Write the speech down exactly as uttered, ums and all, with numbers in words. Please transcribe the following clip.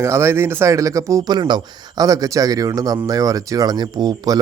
അതായത് ഇതിന്റെ സൈഡിലൊക്കെ പൂപ്പലുണ്ടാവും, അതൊക്കെ ചകിരി കൊണ്ട് നന്നായി ഉരച്ച് കളഞ്ഞ് പൂപ്പൽ.